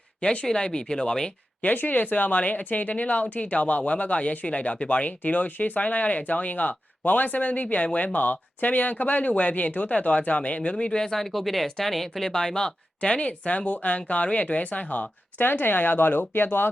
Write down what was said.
ရက်ရွှေ့လိုက်ပြီဖြစ်လို့ပါပဲ။ရက်ရွှေ့တယ်ဆိုရမှာလည်းအချိန်တစ်နှစ်လောက်အထိတောင်မှဝမ်းဘက်ကရက်ရွှေ့လိုက်တာဖြစ်ပါတယ်။ဒီလိုရွှေ့ဆိုင်းလိုက်ရတဲ့အကြောင်းရင်းက1173ပြိုင်ပွဲမှာချန်ပီယံခါးပတ်လုပွဲဖြင့်ထိုးသတ်သွားကြမယ့်အမျိုးသမီးတွဲဆိုင်းတစ်ခုဖြစ်တဲ့ Stan နဲ့ဖိလစ်ပိုင်မှာဒန်နစ်ဇမ်ဘိုအန်ကာတို့ရဲ့တွဲဆိုင်းဟာစတန်ဒဏ်ရာရသွားလို့ပြတ်သွား